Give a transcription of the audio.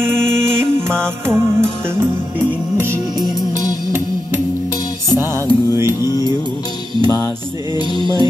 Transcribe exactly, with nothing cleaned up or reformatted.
Mà không từng bình riêng, xa người yêu mà dễ mấy.